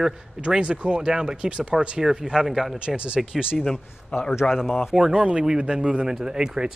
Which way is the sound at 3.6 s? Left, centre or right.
Centre.